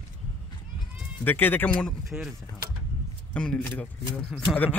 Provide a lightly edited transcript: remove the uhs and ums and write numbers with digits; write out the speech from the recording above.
देखे, देखे मुंड। फिर से, हाँ। हम नहीं लेके जाओ। अरे।